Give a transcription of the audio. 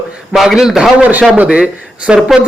मागील 10 वर्षामध्ये सरपंच.